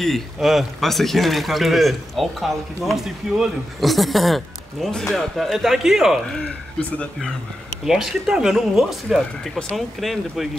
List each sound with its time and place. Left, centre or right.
0.0 s speech: centre
6.4 s speech: centre
7.8 s speech: centre